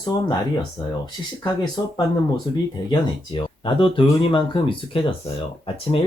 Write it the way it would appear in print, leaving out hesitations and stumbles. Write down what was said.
수업 날이었어요. 씩씩하게 수업받는 모습이 대견했지요. 나도 도윤이만큼 익숙해졌어요. 아침에.